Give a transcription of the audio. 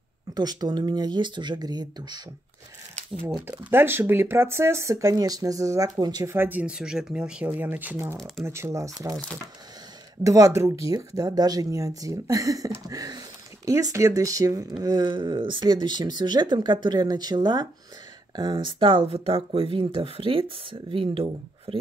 То, что он у меня есть, уже греет душу. Вот. Дальше были процессы. Конечно, закончив один сюжет Милхил, я начала сразу два других, да, даже не один. И следующим сюжетом, который я начала, стал вот такой Winter Fritz, Window.